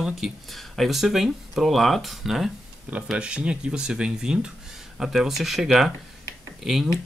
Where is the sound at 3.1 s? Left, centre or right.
Centre.